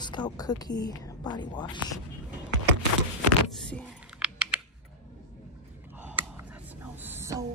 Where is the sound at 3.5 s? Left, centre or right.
Centre.